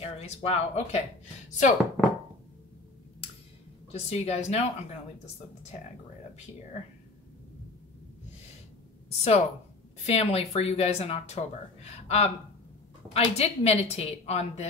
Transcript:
Aries. Wow. Okay. So just so you guys know, I'm going to leave this little tag right up here. So family for you guys in October. I did meditate on